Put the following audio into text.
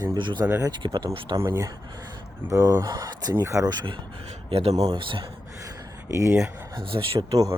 Біжу за енергетики, тому що там мені в ціні хороший, я домовився. І за счет того,